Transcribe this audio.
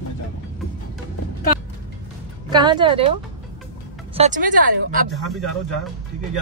कहाँ जा रहे हो? सच में जा रहे हो? अब जहाँ भी जा रहा हूँ जा, ठीक है।